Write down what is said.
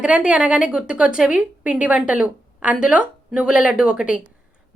సంక్రాంతి అనగానే గుర్తుకొచ్చేవి పిండి వంటలు. అందులో నువ్వుల లడ్డు ఒకటి.